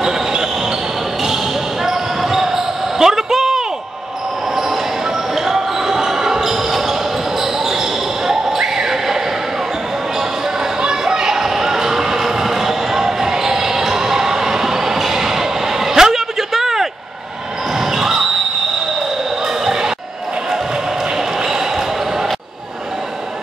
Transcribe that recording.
Go to the ball! Hurry up and get back!